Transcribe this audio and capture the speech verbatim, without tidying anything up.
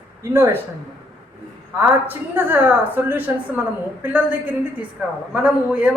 Innovation అన్నమాట. ఆ చిన్న సొల్యూషన్స్ మనము పిల్లల దగ్గర నుండి తీసుకురావాలి. మనము ఏమ.